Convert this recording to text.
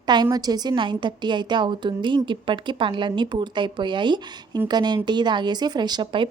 Time వచ్చేసి 9:30 అయితే అవుతుంది. ఇంక ఇప్పటికీ పనులన్నీ పూర్తయిపోయాయి. ఇంకా నేను టీ తాగేసి ఫ్రెష్ అప్ అయి.